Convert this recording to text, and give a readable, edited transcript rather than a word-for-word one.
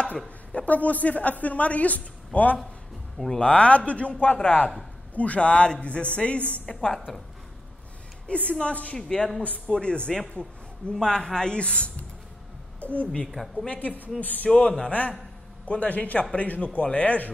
É para você afirmar isto. Ó, o lado de um quadrado cuja área é 16 é 4. E se nós tivermos, por exemplo, uma raiz cúbica, como é que funciona, né? Quando a gente aprende no colégio,